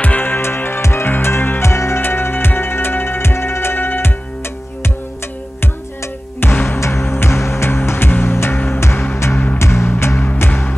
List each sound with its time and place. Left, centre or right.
0.0 s music: left
6.4 s music: left